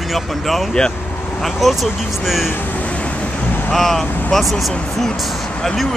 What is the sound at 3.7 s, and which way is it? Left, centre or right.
Speech, centre.